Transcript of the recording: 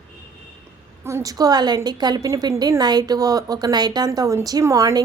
ఉంచుకోవాలండి. కలిపిన పిండి నైట్ ఒక నైట్ అంతా ఉంచి మార్నింగ్.